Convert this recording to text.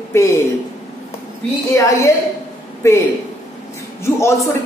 Pail, P-A-I-L, pail. You also